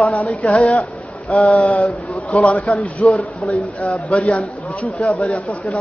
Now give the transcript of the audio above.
کۆڵانانەی کە هەیە کۆڵانەکانی زۆر بڵین بەریان بچووکە، بەریان تەسکە.